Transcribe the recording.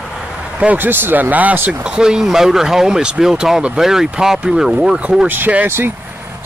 Folks, this is a nice and clean motorhome. It's built on the very popular Workhorse chassis.